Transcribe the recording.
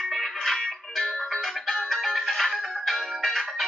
(no speech)